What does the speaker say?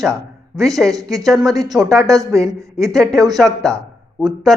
विशेष किचनमध्ये छोटा डस्टबिन इथे ठेवू शकता. उत्तर.